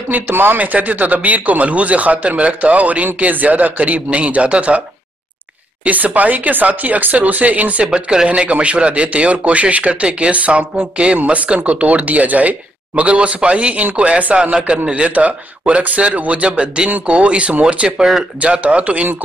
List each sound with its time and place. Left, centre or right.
0.1 s speech: right
0.6 s speech: right
5.9 s speech: right